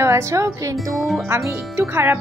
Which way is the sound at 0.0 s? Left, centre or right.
Right.